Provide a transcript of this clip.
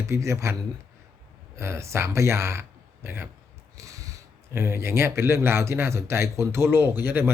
พิพิธภัณฑ์ สามพระยานะครับ อย่างเงี้ยเป็นเรื่องราวที่น่าสนใจคนทั่วโลกก็จะได้มา